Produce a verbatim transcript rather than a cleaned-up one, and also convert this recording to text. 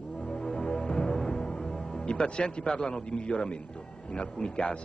I pazienti parlano di miglioramento, in alcuni casi.